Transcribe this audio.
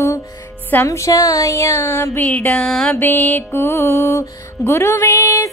ಸಂಶಯ ಬಿಡಬೇಕು. ಗುರುವೇ.